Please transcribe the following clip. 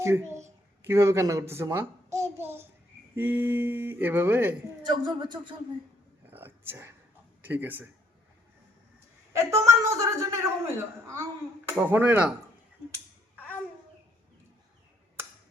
কিভাবে কান্না করতেছে মা? এভাবে? চোখ জ্বলবে, চোখ জ্বলবে। আচ্ছা ঠিক আছে। এ তোমার নজরের জন্য এরকম হইলো। কখনোই না।